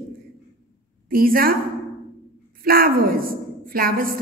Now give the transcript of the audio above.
These are flowers. Flowers.